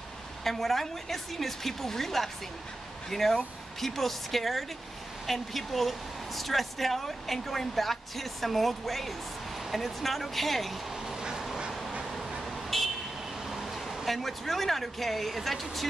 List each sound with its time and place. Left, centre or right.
0.4 s speech: centre
11.1 s duck: centre
12.0 s a sound: centre
12.7 s vehicle: centre
13.5 s speech: centre